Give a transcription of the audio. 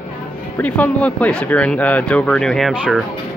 Pretty fun little place if you're in Dover, New Hampshire.